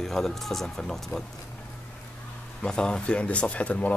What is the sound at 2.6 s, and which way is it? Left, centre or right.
Speech, centre.